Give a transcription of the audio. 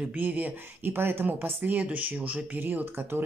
И поэтому последующий уже период, который